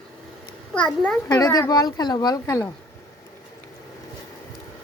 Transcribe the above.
এটাতে বল খেলো, বল খেলো।